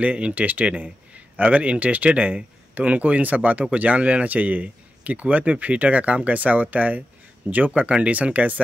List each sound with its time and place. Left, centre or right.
0.0 s speech: right